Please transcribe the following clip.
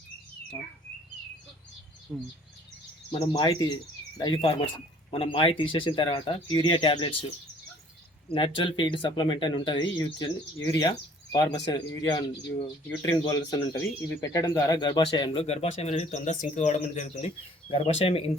మనం మాయి dairy farmers మనం మాయి తీసేసిన తర్వాత urea tablets, natural feed supplement అని ఉంటుంది. Urea farmers, urea uterine bowlers అని ఉంటుంది. ఇవి పెట్టడం ద్వారా గర్భాశయం అనేది తొందర సింక్ అవ్వడం అనేది జరుగుతుంది. గర్భాశయం.